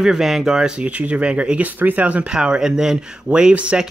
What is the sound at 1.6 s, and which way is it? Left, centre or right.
Speech, right.